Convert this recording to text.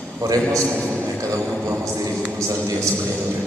Oremos conforme cada uno podamos dirigirnos al Dios Creador.